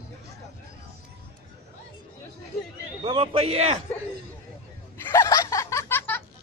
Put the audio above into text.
БВПЕ!